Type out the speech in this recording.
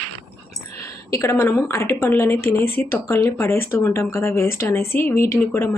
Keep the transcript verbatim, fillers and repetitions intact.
ఇక్కడ మనము అరటి పండ్లని తినేసి తొక్కల్ని పడేస్తూ ఉంటాం కదా వేస్ట్ అనేసి, వీటిని కూడా.